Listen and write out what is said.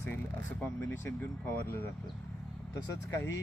असेल, असं कॉम्बिनेशन घेऊन फवारलं जातं. तसंच काही.